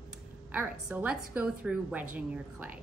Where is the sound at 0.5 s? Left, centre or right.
Centre.